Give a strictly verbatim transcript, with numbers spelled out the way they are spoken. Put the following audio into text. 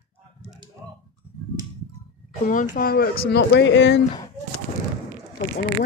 Come on, fireworks, I'm not waiting. Don't wanna wait.